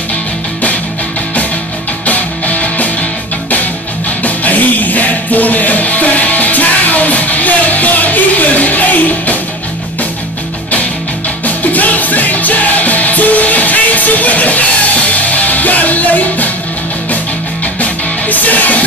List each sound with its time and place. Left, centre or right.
2.0 s music: left
11.4 s music: left
17.7 s music: left